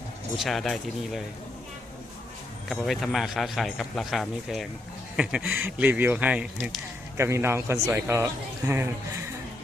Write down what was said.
บูชาได้ที่นี่เลย กลับเอาไว้ทำมาค้าขายครับราคาไม่แพง รีวิวให้ ก็มีน้องคนสวยเขา